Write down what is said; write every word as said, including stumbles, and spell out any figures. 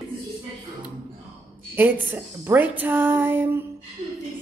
It's break time.